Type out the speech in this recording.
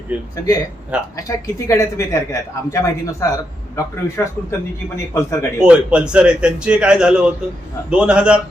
संजय, अशा किती गाड्या तुम्ही तयार केल्यात? आमच्या माहितीनुसार डॉक्टर विश्वास कुलकर्णीची पण एक पल्सर गाडी होती. होय, पल्सर आहे. त्यांचे काय झालं होतं, 2000.